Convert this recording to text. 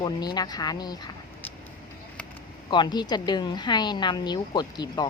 บนนี้นะคะนี่ค่ะ ก่อนที่จะดึงให้นำนิ้วกดกลีบดอก